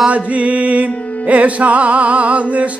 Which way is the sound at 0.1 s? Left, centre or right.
Right.